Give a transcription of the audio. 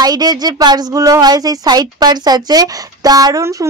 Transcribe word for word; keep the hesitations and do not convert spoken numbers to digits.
সাইডের যে পার্স গুলো হয় সেই সাইড পার্স আছে, দারুণ।